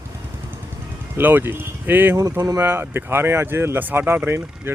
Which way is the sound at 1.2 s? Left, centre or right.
Right.